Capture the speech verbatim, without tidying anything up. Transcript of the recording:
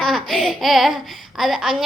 അത് അങ്ങനെ.